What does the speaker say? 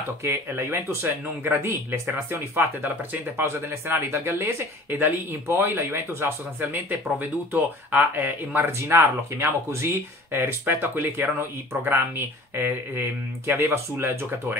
Che la Juventus non gradì le esternazioni fatte dalla precedente pausa delle nazionali dal gallese e da lì in poi la Juventus ha sostanzialmente provveduto a emarginarlo, chiamiamo così, rispetto a quelli che erano i programmi che aveva sul giocatore.